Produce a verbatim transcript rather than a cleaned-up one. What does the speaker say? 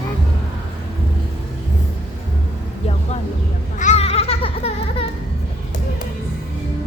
เดี๋ยวก่อนลูกเดี๋ยวก่อน